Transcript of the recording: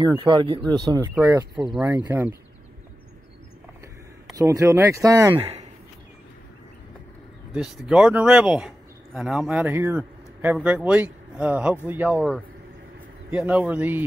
Here and try to get rid of some of this grass before the rain comes. So until next time, this is the Gardner Rebel, and I'm out of here. Have a great week. Hopefully y'all are getting over the